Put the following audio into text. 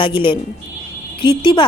লাগিলেন। কৃত্তিবাস।